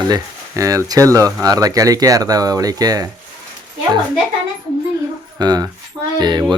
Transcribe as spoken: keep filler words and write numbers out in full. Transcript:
ಅಲ್ಲಿ ಚೆಲ್ಲು, ಅರ್ಧ ಕೆಳಿಕೆ ಅರ್ಧ ಒಳಿಕೆ. ಏ, ಒಂದೇ ತಾನೇ, ಸುಮ್ಮನೆ ಇರು. ಹಾಂ, ಏ.